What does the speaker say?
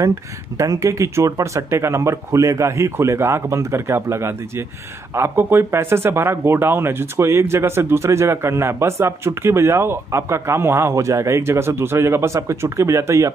डंके की चोट पर सट्टे का नंबर खुलेगा ही खुलेगा, आंख बंद करके आप लगा दीजिए। आपको कोई पैसे से भरा गोडाउन है जिसको एक जगह से दूसरी जगह करना है, बस आप चुटकी बजाओ, आपका काम वहां हो जाएगा। एक जगह से दूसरी जगह बस आपके चुटकी बजाते ही।